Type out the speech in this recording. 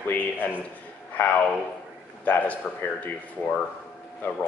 And how that has prepared you for a role.